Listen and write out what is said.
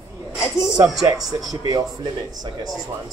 I think Subjects that should be off limits, I guess is what I'm